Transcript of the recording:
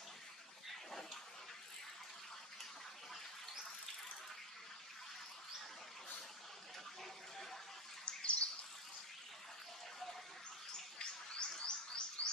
(no speech)